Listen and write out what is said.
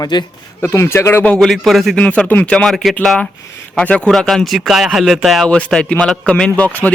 म्हणजे तर तुमच्याकडे भौगोलिक परिस्थितीनुसार तुमच्या मार्केटला अशा खुराकांची काय हालत आहे, अवस्था आहे, ती मला कमेंट बॉक्समध्ये.